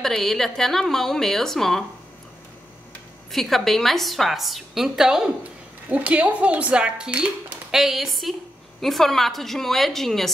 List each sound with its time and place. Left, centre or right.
0.0 s a woman's voice: centre
3.3 s a woman's voice: centre
5.9 s speech: centre
7.7 s a woman's voice: centre